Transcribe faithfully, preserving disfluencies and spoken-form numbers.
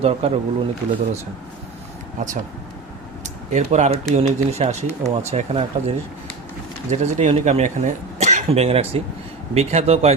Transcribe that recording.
দরকার ওগুলো উনি তুলে ধরেছেন। আচ্ছা, এরপর আরেকটু ইউনিক জিনিসে আসি। ও আচ্ছা, এখানে একটা জিনিস যেটা যেটা ইউনিক আমি এখানে ভেঙে রাখছি। বিখ্যাত কয়েক।